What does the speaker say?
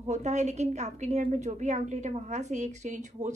होता है, लेकिन आपके नियर में जो भी आउटलेट है वहाँ से ये एक्सचेंज हो।